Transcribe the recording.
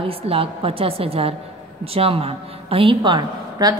22,50,000 જમા. અહીં પણ પ્રતિ